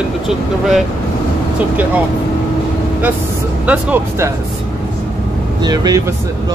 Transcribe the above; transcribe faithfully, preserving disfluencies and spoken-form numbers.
They took the uh, took it off. Let's let's go upstairs. The Arriva.